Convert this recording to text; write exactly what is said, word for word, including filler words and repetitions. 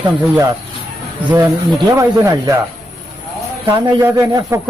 ইয়ার যে মিডিয়া ভাই যেন আইলা, তান ইয়া যেন এক পক্ষ।